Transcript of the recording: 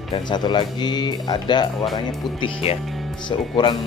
Dan satu lagi ada warnanya putih ya. Seukuran.